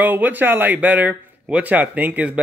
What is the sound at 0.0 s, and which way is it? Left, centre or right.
Speech, right.